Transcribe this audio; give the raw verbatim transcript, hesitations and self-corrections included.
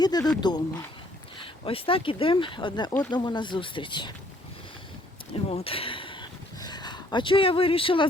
Їде додому. Ось так ідемо одне одному назустріч. От. А що я вирішила?